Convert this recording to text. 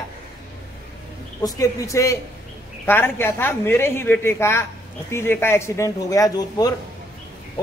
उसके पीछे कारण क्या था, मेरे ही बेटे का, भतीजे का एक्सीडेंट हो गया जोधपुर।